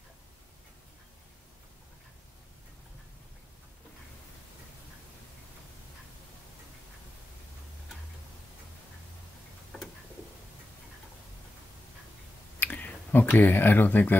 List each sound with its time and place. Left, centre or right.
12.5 s speech: left